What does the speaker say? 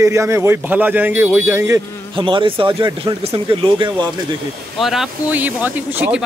Area में वही भाला जाएंगे, वही जाएंगे। हमारे साथ जो है डिफरेंट किस्म के लोग हैं, वो आपने देखे। और आपको ये बहुत ही खुशी की।